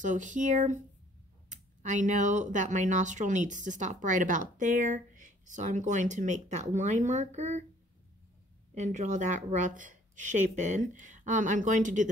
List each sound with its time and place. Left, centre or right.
0.0 s speech: right
8.7 s speech: right